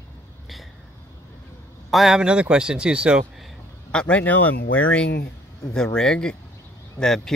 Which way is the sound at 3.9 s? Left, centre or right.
Left.